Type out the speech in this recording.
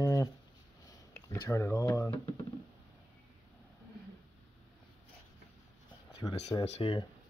We turn it on. See what it says here.